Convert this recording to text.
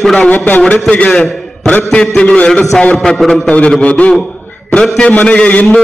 ಕೂಡ ಒಬ್ಬ ಒಡತಿಗೆ ಪ್ರತಿ ತಿಂಗಳು 2000 ರೂಪಾಯಿ ಕೊಡುವಂತವ್ರಿರ್ಬೋದು, ಪ್ರತಿ ಮನೆಗೆ 200.